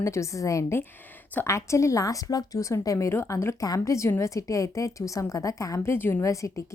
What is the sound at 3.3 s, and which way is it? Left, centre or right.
Speech, left.